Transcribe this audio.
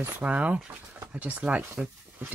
As well. I just like the